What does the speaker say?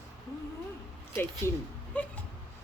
ใส่สิ้น